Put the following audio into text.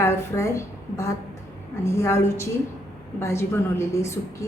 डाळ फ्राय, भात आणि ही आळूची भाजी बनवलेली आहे सुकी.